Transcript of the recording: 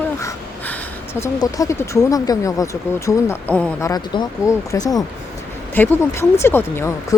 자전거 타기도 좋은 환경이어가지고 좋은 나라기도 하고 그래서 대부분 평지거든요. 그